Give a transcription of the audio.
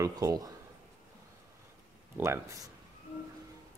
Focal length.